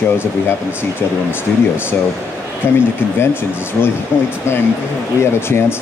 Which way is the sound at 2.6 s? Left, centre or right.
Left.